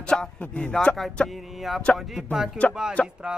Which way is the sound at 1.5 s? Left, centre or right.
Centre.